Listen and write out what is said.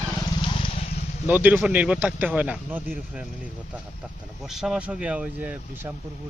নদীর উপর নির্ভর থাকতে হয় না। নদীর উপরে নির্ভর থাকতে না। বর্ষা মাসও গিয়া ওই যে বিশামপুর।